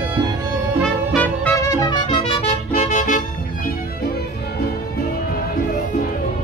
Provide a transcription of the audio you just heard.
(no speech)